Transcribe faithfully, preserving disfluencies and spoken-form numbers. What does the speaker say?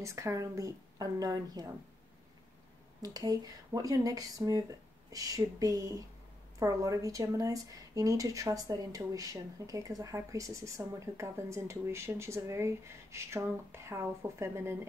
Is currently unknown here. Okay, what your next move should be for a lot of you Geminis, you need to trust that intuition, okay, because the High Priestess is someone who governs intuition. She's a very strong, powerful feminine.